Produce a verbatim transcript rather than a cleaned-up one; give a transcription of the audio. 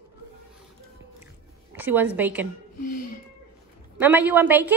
She wants bacon. Mama, you want bacon?